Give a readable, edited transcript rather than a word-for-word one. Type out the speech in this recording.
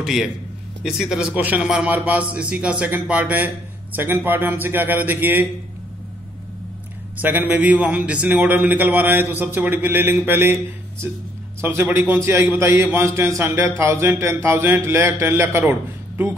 है। इसी तरह से क्वेश्चन नंबर हमारे पास इसी का सेकंड पार्ट है। सेकंड पार्ट में हमसे क्या कह रहे हैं देखिए, सेकंड में भी वो हम डिसेंडिंग ऑर्डर में निकलवा रहे हैं, तो सबसे बड़ी पे ले लेंगे पहले। सबसे बड़ी कौन सी आएगी बताइए? 1 10 100 1000 10,000 lakh 10 lakh crore. 2।